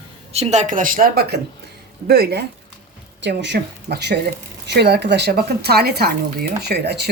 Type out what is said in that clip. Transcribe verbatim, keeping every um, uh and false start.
Şimdi arkadaşlar bakın böyle Cemoş'um bak şöyle şöyle arkadaşlar bakın tane tane oluyor. Şöyle açıyorum.